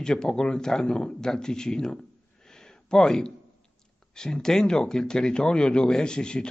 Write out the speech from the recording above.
Poco lontano dal Ticino. Poi, sentendo che il territorio dove essi si